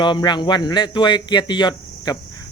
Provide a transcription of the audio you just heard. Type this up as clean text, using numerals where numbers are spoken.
ร้อมรางวัลและถ้วยเกียรติยศกับ